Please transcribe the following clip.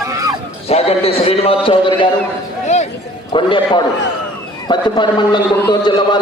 సాగంటి శ్రీనివాస్ చౌదరి గారు, కొండేపాడు, పత్తిపాడు మండలం, గుంటూరు జిల్లా వారి.